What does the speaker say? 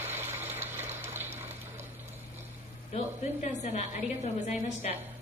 ロ・ブンタン様、ありがとうございました。